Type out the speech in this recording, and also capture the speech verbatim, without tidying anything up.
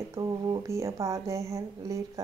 तो वो भी अब आ गए हैं लेट।